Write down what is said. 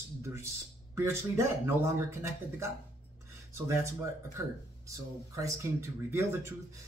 They're spiritually dead, no longer connected to God. So that's what occurred. So Christ came to reveal the truth.